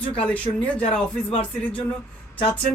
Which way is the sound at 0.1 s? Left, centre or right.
Centre.